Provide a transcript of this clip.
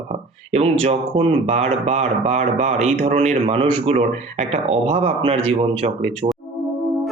এবং যখন বারবার বারবার এই ধরনের মানুষগুলোর একটা অভাব আপনার জীবনচক্রে চলে।